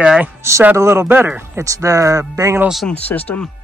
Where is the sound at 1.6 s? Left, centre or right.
Right.